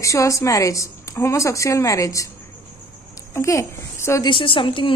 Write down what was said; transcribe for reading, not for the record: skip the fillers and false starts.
Sexual marriage, homosexual marriage. Okay, so this is something.